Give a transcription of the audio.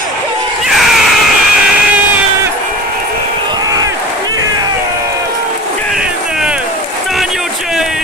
Yes! Yes! Get in there! Daniel James!